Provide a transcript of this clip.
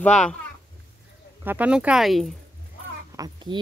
Vá. Vá pra não cair. Aqui,